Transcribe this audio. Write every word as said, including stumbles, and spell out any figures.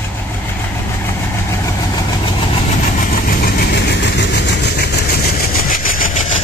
(no speech)